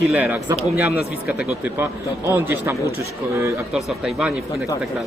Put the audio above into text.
Killerach. Zapomniałem nazwiska tego typa. On gdzieś tam uczy aktorstwa w Tajwanie, w Chinach i tak dalej.